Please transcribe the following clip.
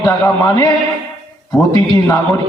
টাকা মানে প্রতিটি নাগরিক।